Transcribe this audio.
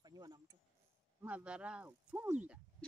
Fanyiwa na mtu. Madharau, punda.